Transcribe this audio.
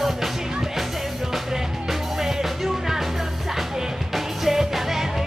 5, 6, 1, 3, numero di una stronza che dice di averlo.